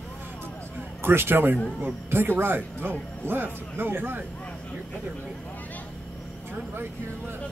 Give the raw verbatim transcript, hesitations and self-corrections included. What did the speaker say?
Chris, tell me, well, take a right. No, left. No, right. Your other right. Turn right here, left.